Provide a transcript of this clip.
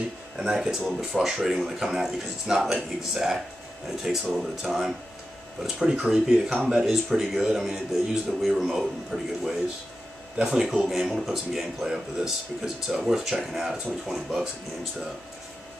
And that gets a little bit frustrating when they're coming at you because it's not like exact and it takes a little bit of time. But it's pretty creepy. The combat is pretty good. I mean, they use the Wii Remote in pretty good ways. Definitely a cool game. I'm going to put some gameplay up of this because it's worth checking out. It's only 20 bucks at GameStop.